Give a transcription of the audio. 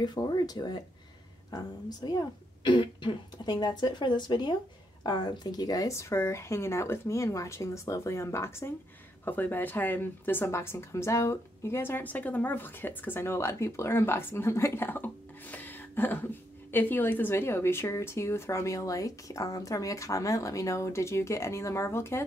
Forward to it. So yeah, I think that's it for this video. Thank you guys for hanging out with me and watching this lovely unboxing. Hopefully by the time this unboxing comes out, you guys aren't sick of the Marvel kits, because I know a lot of people are unboxing them right now. If you like this video, be sure to throw me a like, throw me a comment, let me know, did you get any of the Marvel kits?